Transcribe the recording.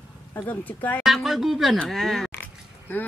Agam chikai. Koi gu bena.